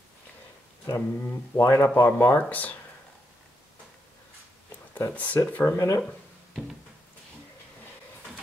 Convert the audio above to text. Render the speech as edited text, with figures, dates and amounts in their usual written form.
Line up our marks. Let that sit for a minute.